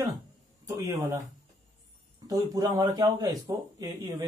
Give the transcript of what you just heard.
ना। तो ये वाला, तो ये पूरा हमारा क्या हो गया, इसको ये।